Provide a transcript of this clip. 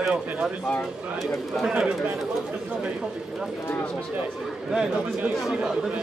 Maar je hebt daar Nee, dat is.